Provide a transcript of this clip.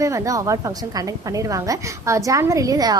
வந்து award function conduct பண்ணிடுவாங்க. ஜான்வரிலேயே.